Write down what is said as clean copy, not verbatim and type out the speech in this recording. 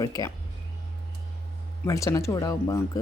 ഒഴിക്കാം. വെളിച്ചെണ്ണ ചൂടാവുമ്പോൾ നമുക്ക്